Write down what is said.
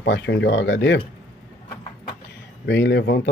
Parte onde é o HD, vem e levanta.